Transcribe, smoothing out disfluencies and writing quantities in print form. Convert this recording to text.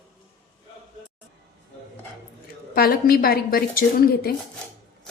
पालक मी बारीक बारीक चिरून घेते.